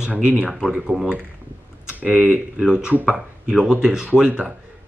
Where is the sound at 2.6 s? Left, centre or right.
Centre.